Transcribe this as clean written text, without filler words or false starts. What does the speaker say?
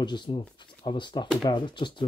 Just other stuff about it, just to